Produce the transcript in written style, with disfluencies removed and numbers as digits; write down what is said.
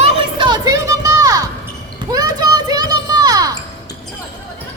하고 있어, 재훈 엄마! 보여줘, 재훈 엄마!